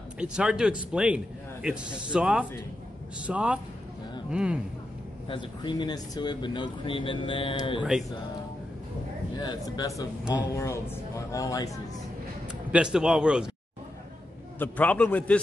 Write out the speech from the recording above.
It's hard to explain. Yeah, it's soft, soft. Yeah. Has a creaminess to it, but no cream in there. Right. It's, yeah, it's the best of all worlds, all ices. Best of all worlds. The problem with this